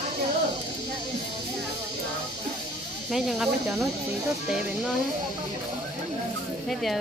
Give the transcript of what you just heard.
Mấy chân mấy chỗ nó chỉ có tệ bên nó hết. Mấy.